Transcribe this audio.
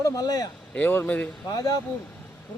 మల్లయ్య. ఏ ఊరు మీది? బాదాపూర్.